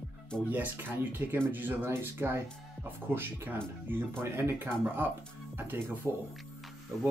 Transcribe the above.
Well, yes, can you take images of the night sky? Of course you can. You can point any camera up and take a photo. But